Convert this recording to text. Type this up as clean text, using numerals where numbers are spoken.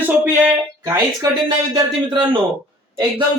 सोपी आहे, काहीच कठीण नाही विद्यार्थी मित्रांनो, एकदम.